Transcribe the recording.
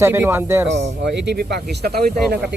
Seven Wonders. Oo, ATV package. Tatawid tayo ng